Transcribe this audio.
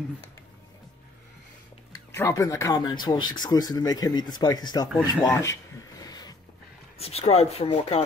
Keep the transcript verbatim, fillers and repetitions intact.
Drop in the comments. We'll just exclusively make him eat the spicy stuff. We'll just watch. Subscribe for more content.